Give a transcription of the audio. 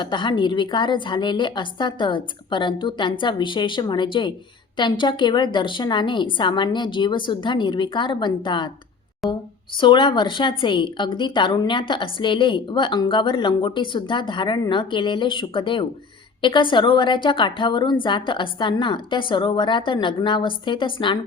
स्वतः निर्विकार झालेले असतातच, परंतु त्यांचा विशेष म्हणजे त्यांच्या केवळ दर्शनाने सामान्य जीवसुद्धा निर्विकार बनतात. 16 वर्षाचे, अगदी तारुण्यात असलेले व अंगावर लंगोटीसुद्धा धारण न केलेले शुकदेव एका सरोवराच्या काठावरून जात असताना त्या सरोवरात नग्नावस्थेत स्नान.